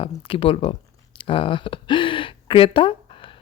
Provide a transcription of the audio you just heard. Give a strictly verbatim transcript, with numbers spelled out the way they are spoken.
কি বলবো, ক্রেতা।